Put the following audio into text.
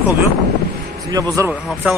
Oluyor. Bizim yabozlara bak. Ha, bir tane.